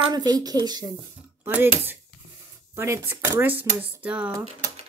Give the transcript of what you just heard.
On a vacation, but it's Christmas, duh.